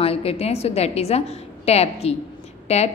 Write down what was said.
करते हैं। So that is a tab key. Tab.